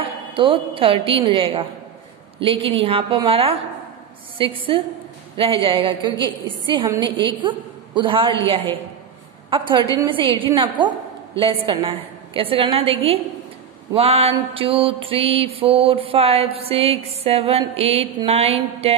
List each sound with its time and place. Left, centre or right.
0.0 s a woman's voice: right
2.3 s mantra: right
7.2 s a woman's voice: centre
9.5 s mantra: centre